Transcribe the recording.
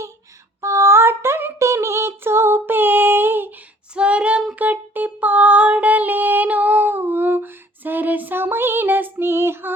పాటంటే నీ చూపే, స్వరం కట్టి పాడలేను సరసమైన స్నేహ.